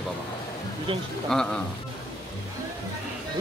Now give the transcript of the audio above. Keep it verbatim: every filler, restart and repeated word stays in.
봐봐. 유정식당. 어, 어.